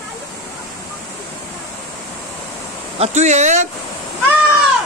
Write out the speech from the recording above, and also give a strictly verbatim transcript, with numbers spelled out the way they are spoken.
A tui em?